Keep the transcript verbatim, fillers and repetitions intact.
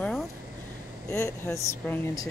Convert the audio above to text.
World. It has sprung into